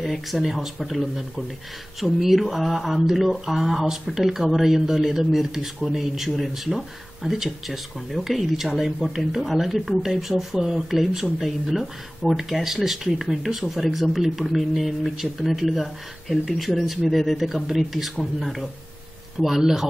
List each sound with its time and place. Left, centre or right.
0.0 s speech: centre